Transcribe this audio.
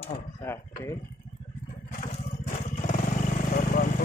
Oke. Pelan.